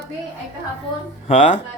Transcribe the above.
Ay kahapon. Ha?